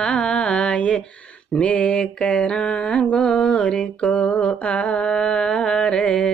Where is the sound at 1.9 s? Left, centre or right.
Left.